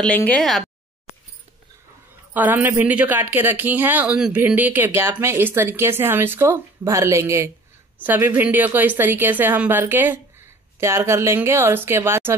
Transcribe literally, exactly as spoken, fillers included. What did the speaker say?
लेंगे। अब और हमने भिंडी जो काट के रखी है उन भिंडी के गैप में इस तरीके से हम इसको भर लेंगे। सभी भिंडियों को इस तरीके से हम भर के तैयार कर लेंगे और उसके बाद सब।